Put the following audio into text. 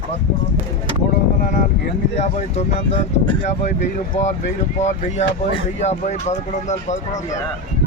304, 850, 900, 950, 1000 రూపాయలు, 1000 రూపాయలు, 1050, 1050, 1100, 1100.